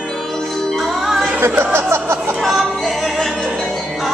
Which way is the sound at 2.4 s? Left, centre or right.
Centre.